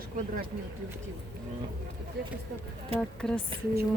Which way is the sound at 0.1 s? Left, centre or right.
Right.